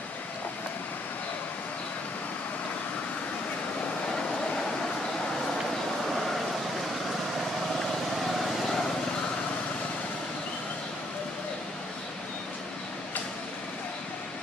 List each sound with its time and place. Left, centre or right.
6.1 s vehicle: centre
8.2 s vehicle: centre